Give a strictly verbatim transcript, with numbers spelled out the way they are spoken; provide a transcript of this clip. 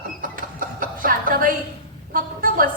शांताबाई, फक्त बस.